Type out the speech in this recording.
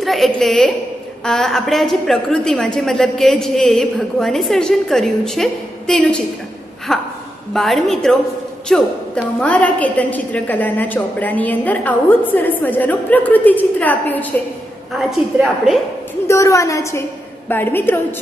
એટલે આપણે આજે પ્રકૃતિમાં જે મતલબ કે જે ભગવાને સર્જન કર્યું છે તેનું ચિત્ર. હા બાળ મિત્રો, જો તમારા કેતન ચિત્રકલાના ચોપડાની અંદર આવું જ સરસ મજાનું પ્રકૃતિ ચિત્ર આપ્યું છે. આ ચિત્ર આપણે દોરવાના છે બાળ મિત્રો.